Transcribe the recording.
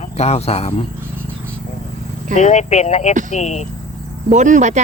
93 ซื้อให้เป็นนะ FC บนบ่จ้า